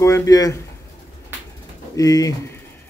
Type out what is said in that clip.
Gołębie i